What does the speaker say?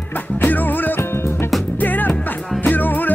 Get on up. Get up. Get on up.